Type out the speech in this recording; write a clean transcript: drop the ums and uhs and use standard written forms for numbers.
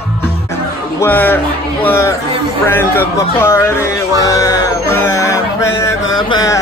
What, friends of the party, what, friends of the party.